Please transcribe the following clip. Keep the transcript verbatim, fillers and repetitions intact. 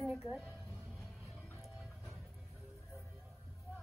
Isn't it good?